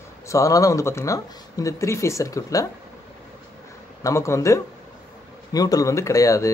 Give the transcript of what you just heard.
So அதனால தான் வந்து பார்த்திங்கன்னா இந்த 3 ஃபேஸ் சர்க்யூட்டில் நமக்கு வந்து நியூட்ரல் வந்து கிடையாது.